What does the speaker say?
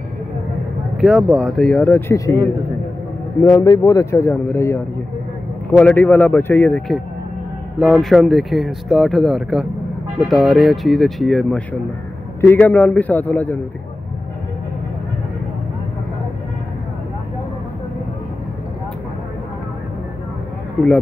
क्या बात है यार, अच्छी चीज़ है इमरान भाई, बहुत अच्छा जानवर है यार ये, क्वालिटी वाला बच्चा। ये देखें लाम शाम देखें, 67,000 का बता रहे हैं, चीज़ अच्छी है माशाल्लाह। ठीक है इमरान भाई, साथ वाला जानवर देखें। गुलाब।